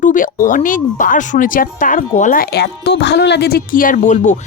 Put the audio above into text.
ইউটিউবে অনেকবার শুনেছি, আর তার গলা এত ভালো লাগে যে কি আর বলবো।